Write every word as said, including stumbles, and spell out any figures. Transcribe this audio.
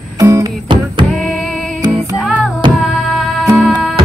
Keep the faith alive.